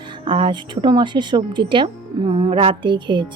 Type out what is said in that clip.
আর ছোটো মাছের সবজিটা রাতেই খেয়েছি।